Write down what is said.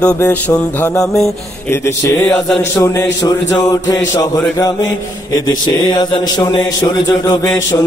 ডোবে সন্ধ্যা নামে। এদেশে আজান শুনে সূর্য ওঠে শহর গ্রামে, এদেশে আজান শুনে সূর্য ডোবে।